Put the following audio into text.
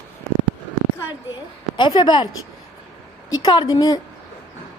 Icardi. Efe Berk. Icardi mi?